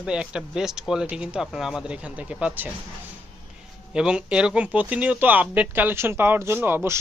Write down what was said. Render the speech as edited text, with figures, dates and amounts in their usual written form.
একটা best quality কিন্তু আপনারা আমাদের এখান থেকে পাচ্ছেন। এবং এরকম প্রতিনিয়ত আপডেট কালেকশন পাওয়ার জন্য অবশ্যই।